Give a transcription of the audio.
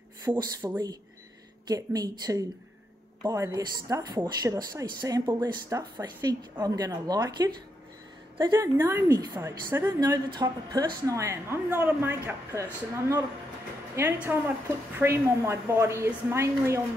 Forcefully get me to buy their stuff, or should I say sample their stuff. They think I'm going to like it. They don't know me, folks. They don't know the type of person I am. I'm not a makeup person. The only time I put cream on my body is mainly on